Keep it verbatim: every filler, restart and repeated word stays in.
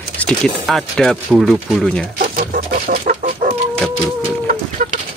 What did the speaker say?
Sedikit ada bulu-bulunya. Ada bulu-bulunya.